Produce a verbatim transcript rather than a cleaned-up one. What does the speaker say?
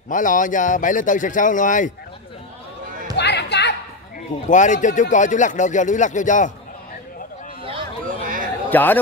Mở lò nhà bảy lẻ tư sạc sáu lò hai. Qua đi cho chú coi, chú lắc được rồi, chú lắc vô cho. Chở nó.